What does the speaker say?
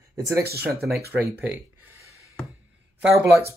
It's an extra strength and extra AP. Foul Blight's